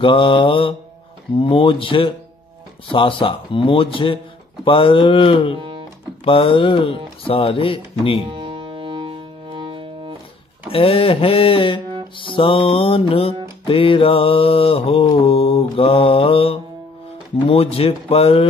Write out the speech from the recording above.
गा मुझ सासा मुझ पर सारे नी। एहसान तेरा होगा मुझ पर।